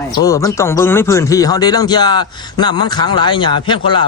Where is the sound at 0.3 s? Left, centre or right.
Centre.